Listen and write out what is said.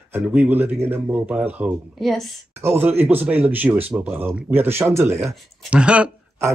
And we were living in a mobile home. Yes. Although it was a very luxurious mobile home. We had a chandelier. And